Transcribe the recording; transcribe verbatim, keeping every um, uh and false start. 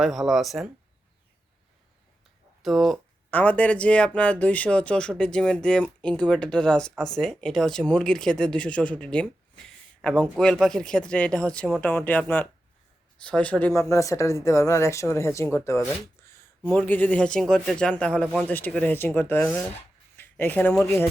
সবাই ভালো আছেন। তো আমাদের যে আপনার দুইশো চৌষট্টি ডিমের যে ইনকিউবেটরটা আছে, এটা হচ্ছে মুরগির ক্ষেত্রে দুইশো চৌষট্টি ডিম এবং কোয়েল পাখির ক্ষেত্রে এটা হচ্ছে মোটামুটি আপনার ছয়শো ডিম আপনারা সেটারে দিতে পারবেন আর একশো করে হ্যাচিং করতে পারবেন। মুরগি যদি হ্যাচিং করতে চান তাহলে পঞ্চাশটি করে হ্যাচিং করতে পারবেন। এখানে মুরগি।